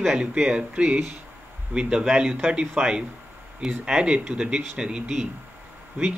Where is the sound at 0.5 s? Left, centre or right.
Right.